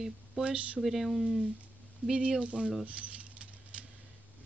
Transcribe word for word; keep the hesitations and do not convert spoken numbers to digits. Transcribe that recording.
Pues subiré un vídeo con los.